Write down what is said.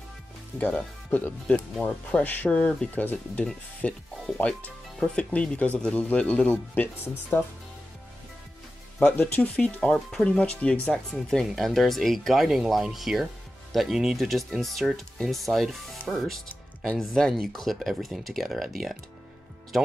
Gotta put a bit more pressure because it didn't fit quite perfectly because of the little bits and stuff. But the 2 feet are pretty much the exact same thing, and there's a guiding line here that you need to just insert inside first, and then you clip everything together at the end.